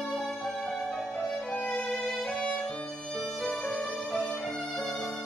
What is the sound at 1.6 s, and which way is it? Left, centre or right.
Violin, centre.